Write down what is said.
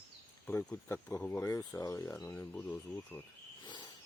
Про яку ти так проговорився, але я, ну, не буду озвучувати.